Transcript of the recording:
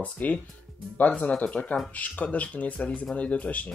Bardzo na to czekam. Szkoda, że to nie jest realizowane jednocześnie.